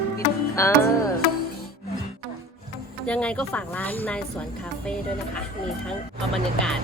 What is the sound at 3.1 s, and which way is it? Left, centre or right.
Speech, centre.